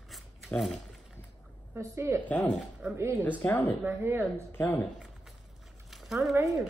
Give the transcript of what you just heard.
Count it. I see it. Count it. I'm eating. Just count it. My hands. Count it. Count it right here.